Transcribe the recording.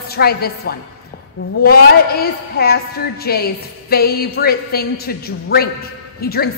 Let's try this one. What is Pastor Jay's favorite thing to drink? He drinks.